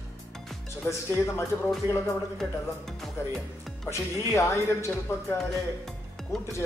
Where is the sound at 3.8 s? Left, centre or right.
Left.